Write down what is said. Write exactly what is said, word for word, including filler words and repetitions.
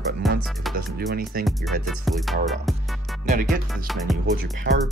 Button once. If it doesn't do anything, your headset's fully powered off. Now to get to this menu, hold your power